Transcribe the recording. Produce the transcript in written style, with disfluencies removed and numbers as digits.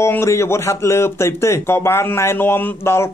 ងរាជអាវុធហត្ថលើផ្ទៃប្រទេសក៏បានណែនាំដល់